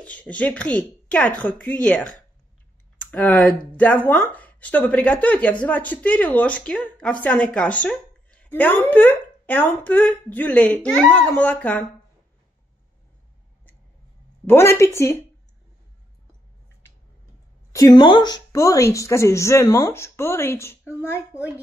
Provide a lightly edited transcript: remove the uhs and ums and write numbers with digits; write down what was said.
J'ai pris 4 cuillères d'avoine. Чтобы приготовить, я взяла 4 ложки овсяной каши et un peu du lait, и немного молока. Bon appétit! Tu manges porridge. Скажи, je mange porridge.